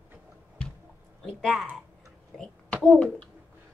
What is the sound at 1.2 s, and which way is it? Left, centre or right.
Speech, centre.